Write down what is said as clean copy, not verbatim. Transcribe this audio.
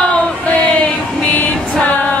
Don't make me tell.